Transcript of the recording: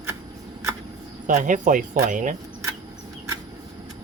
ซอยให้ฝอยๆนะ